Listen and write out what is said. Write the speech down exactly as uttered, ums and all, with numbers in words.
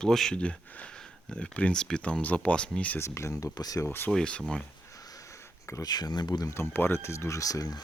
Площади. Е, В принципі, там запас місяць, блін, до посіву сої самої. Коротше, не будемо там паритись дуже сильно.